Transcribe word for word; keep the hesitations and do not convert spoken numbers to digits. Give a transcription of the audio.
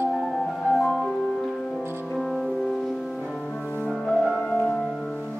(no speech)